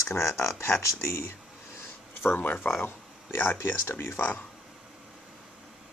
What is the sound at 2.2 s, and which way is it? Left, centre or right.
Speech, left.